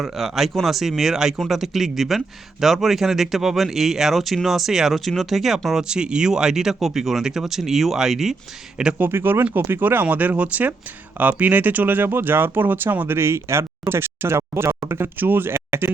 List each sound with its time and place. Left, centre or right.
0.0 s speech: centre
9.1 s speech: right
13.1 s speech: right
15.2 s speech: right